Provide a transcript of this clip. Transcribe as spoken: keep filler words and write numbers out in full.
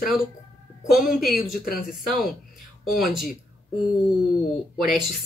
Como um período de transição onde o Orestes.